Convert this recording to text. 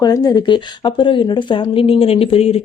குழந்தை இருக்கு, அப்புறம் என்னோட ஃபேமிலி, நீங்க ரெண்டு பேரும்.